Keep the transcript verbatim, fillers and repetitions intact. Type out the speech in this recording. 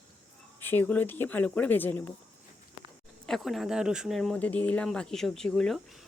সেগুলো দিয়ে ভালো করে ভেজে নেব। এখন আদা রসুনের মধ্যে দিয়ে দিলাম বাকি সবজিগুলো।